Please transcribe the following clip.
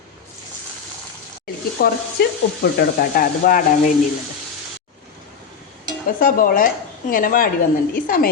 എനിക്ക് കുറച്ച് ഉപ്പിട്ട് കൊടുക്കാം കേട്ടോ, അത് വാടാൻ വേണ്ടിയുള്ളത്. അപ്പോൾ സബോള ഇങ്ങനെ വാടി വന്നിട്ടുണ്ട്. ഈ സമയത്ത്.